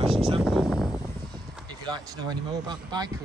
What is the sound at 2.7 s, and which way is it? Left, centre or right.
Speech, centre.